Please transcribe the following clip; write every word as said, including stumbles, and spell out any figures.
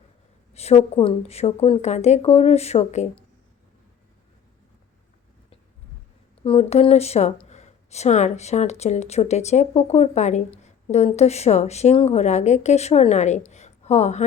শকুন, শকুন কাঁদে গরুর শোকে। মূর্ধন্য ষ, ষাঁড়, ষাঁড় ছুটেছে পুকুর পাড়ে। দন্ত স, সিংহ রাগে কেশর নাড়ে। হ।